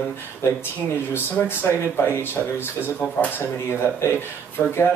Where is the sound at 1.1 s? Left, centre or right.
Left.